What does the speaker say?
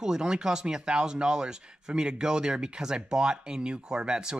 It only cost me $1,000 for me to go there because I bought a new Corvette. So